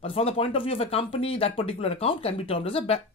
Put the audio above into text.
But from the point of view of a company, that particular account can be termed as a